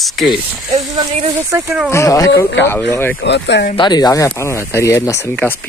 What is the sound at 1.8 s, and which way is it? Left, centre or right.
Speech, left.